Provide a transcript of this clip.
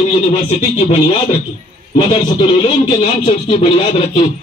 University की बुनियाद रखी, मदरसतुल उलूम के नाम से उसकी बुनियाद रखी।